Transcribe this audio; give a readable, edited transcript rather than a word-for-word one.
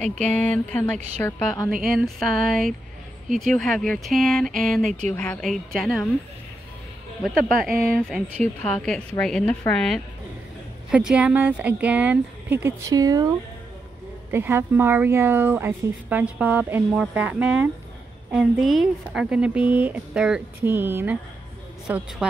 Again, kind of like Sherpa on the inside. You do have your tan, and they do have a denim with the buttons and two pockets right in the front. Pajamas, again, Pikachu. They have Mario. I see SpongeBob and more Batman. And these are going to be 13. So 12.